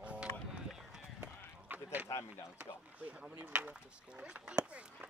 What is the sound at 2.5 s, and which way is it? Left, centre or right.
Speech, right.